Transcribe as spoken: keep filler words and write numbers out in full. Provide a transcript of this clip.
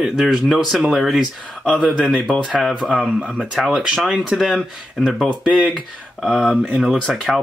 There's no similarities other than they both have um, a metallic shine to them, and they're both big, um, and it looks like Cal.